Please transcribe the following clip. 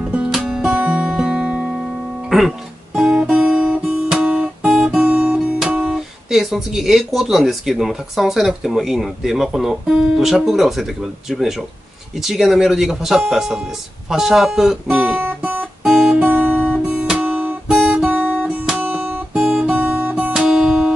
で、その次、A コードなんですけれども、たくさん押さえなくてもいいので、このドシャープぐらい押さえておけば十分でしょう。1弦のメロディーがファシャープからスタートです。ファシャープ、ミ。